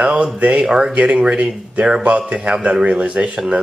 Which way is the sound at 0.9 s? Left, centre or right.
Right.